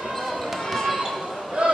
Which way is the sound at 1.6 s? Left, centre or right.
Right.